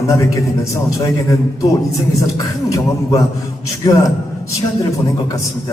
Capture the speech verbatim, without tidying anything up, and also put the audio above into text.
만나 뵙게 되면서 저에게는 또 인생에서 큰 경험과 중요한 시간들을 보낸 것 같습니다.